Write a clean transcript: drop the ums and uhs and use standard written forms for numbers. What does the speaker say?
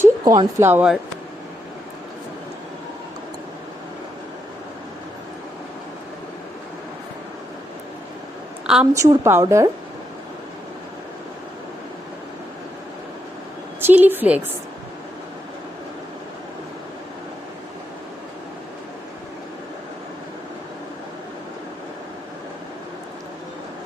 Cornflour. Amchur powder, chilli flakes.